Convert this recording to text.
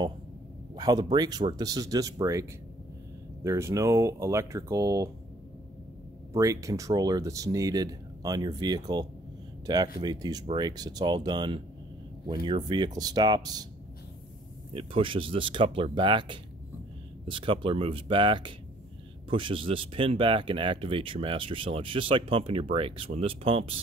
How the brakes work, this is disc brake. There's no electrical brake controller that's needed on your vehicle to activate these brakes. It's all done when your vehicle stops. It pushes this coupler back. This coupler moves back, pushes this pin back, and activates your master cylinder. It's just like pumping your brakes. When this pumps,